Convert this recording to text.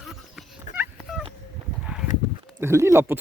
Lila.